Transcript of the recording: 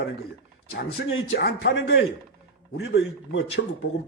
거예요. 장성에 있지 않다는 거예요. 우리도 뭐 천국 복음.